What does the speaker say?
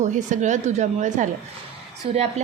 हे सगळं तुझ्यामुळे झालं. सूर्य आपल्या.